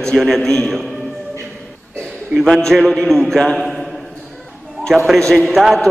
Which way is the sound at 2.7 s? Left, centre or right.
Centre.